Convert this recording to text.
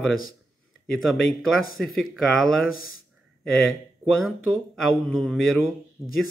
E também classificá-las quanto ao número de